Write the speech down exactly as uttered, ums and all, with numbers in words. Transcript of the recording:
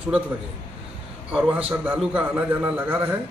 खूबसूरत लगे और वहाँ श्रद्धालु का आना जाना लगा रहे।